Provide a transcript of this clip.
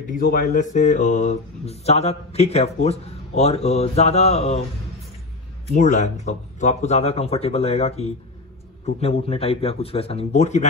डीजो wireless से ज़्यादा thick है ऑफकोर्स, और ज़्यादा मुड़ रहा है, मतलब तो आपको ज़्यादा कंफर्टेबल लगेगा कि टूटने वूटने टाइप या कुछ वैसा नहीं। बोट की।